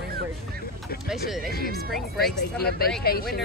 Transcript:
They should give spring break, summer break, winter.